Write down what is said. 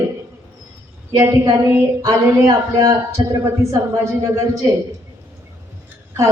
या ठिकाणी आलेले आपल्या छत्रपती संभाजीनगरचे.